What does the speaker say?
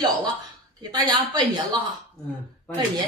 饺子，给大家拜年了哈。嗯，拜年。